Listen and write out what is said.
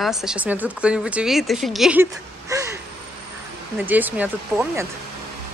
Сейчас меня тут кто-нибудь увидит, офигеет. Надеюсь, меня тут помнят.